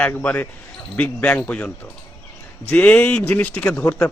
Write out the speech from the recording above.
একবারে big bang পর্যন্ত, যে এই জিনিসটিকে ধরতে।